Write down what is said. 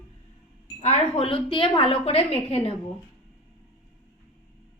আর হলুদ দিয়ে ভালো করে মেখে নেব।